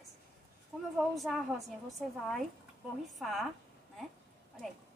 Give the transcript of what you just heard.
Como eu vou usar a rosinha, você vai borrifar, né? Olha aí.